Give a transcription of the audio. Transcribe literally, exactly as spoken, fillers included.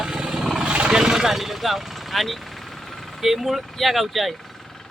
जन्म झालेलं गाव आणि हे मूळ या गावचे आहे.